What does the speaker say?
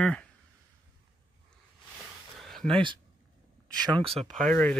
Nice chunks of pyrite.